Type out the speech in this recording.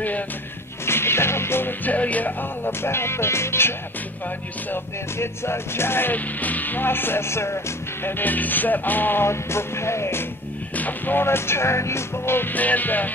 In. And now I'm gonna tell you all about the trap you find yourself in. It's a giant processor, and it's set on for pay. I'm gonna turn you both into